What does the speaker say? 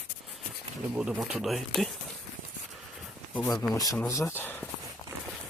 Не будемо туди йти. Повернемося назад.